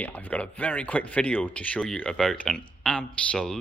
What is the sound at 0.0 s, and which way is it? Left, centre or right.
Speech, centre.